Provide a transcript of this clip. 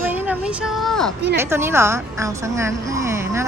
ไมนี่นะไม่ชอบไอตัวนี้เหรอ เอาซะงั้นแหมน่า